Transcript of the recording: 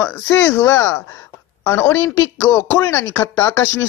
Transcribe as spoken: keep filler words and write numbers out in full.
政府は、あの、オリンピックをコロナに勝った証に。